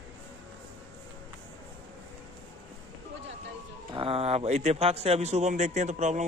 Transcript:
हाँ, अब इत्तेफाक से अभी सुबह हम देखते हैं तो प्रॉब्लम।